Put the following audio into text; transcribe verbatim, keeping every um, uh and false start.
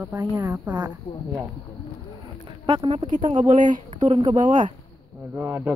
Bapaknya, Pak. Ya. Pak, kenapa kita nggak boleh turun ke bawah? Ada, ada.